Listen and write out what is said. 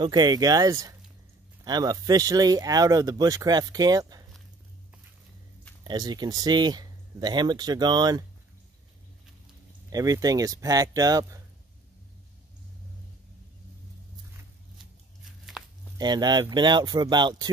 Okay guys, I'm officially out of the Bushcraft camp. As you can see, the hammocks are gone. Everything is packed up. And I've been out for about 2